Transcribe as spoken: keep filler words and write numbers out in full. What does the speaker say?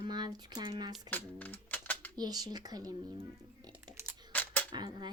Mavi tükenmez kalemim. Yeşil kalemim. Arkadaşlar.